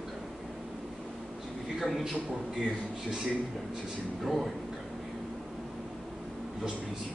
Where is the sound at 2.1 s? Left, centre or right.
Centre.